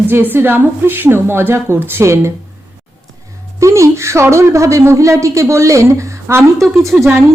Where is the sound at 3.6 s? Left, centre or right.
Right.